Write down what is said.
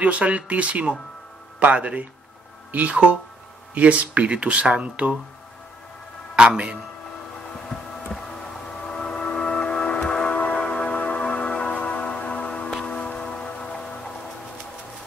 Dios Altísimo, Padre, Hijo y Espíritu Santo. Amén.